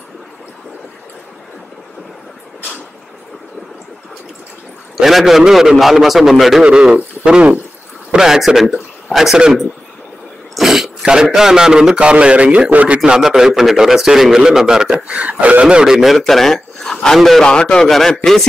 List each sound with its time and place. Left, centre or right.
4.9 s a man's voice: centre
10.5 s throat clearing: centre
11.3 s a man's voice: centre; by 13.0 s right
13.0 s speech: centre
15.0 s a man's voice: right; by 17.4 s centre
17.4 s a man's voice: centre
17.8 s a man's voice: centre